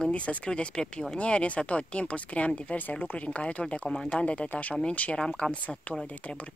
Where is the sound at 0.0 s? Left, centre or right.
Left.